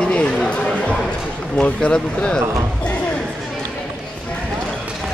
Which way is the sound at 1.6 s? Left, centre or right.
Centre.